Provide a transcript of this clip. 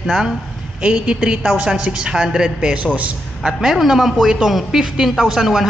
Ng 83,600 pesos. At meron naman po itong 15,100.